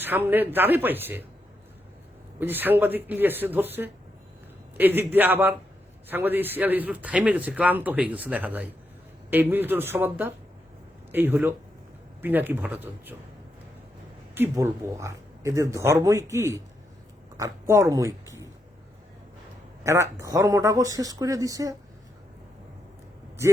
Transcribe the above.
সামনে যারে পাইছে, ওই যে সাংবাদিক ইলিয়াসে ধরছে, এই দিক দিয়ে আবার সাংবাদিক ইলিয়াস থাইমে গেছে, ক্লান্ত হয়ে গেছে দেখা যায়। এই মিল্টন সমাদ্দার, এই হলো পিনাকি ভট্টাচার্য। কি বলবো আর, এদের ধর্মই কি আর কর্মই কি? এরা ধর্মটাকেও শেষ করে দিছে। যে।